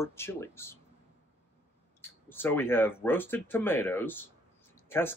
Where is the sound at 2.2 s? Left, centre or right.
Centre.